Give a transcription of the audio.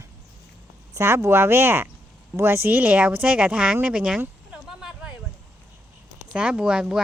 สาบัวแว่ บัวสีแหลวใส่กระถางนี่เป็นหยัง มันเอามามัดไว้บ่เนี่ย สาบัวบัว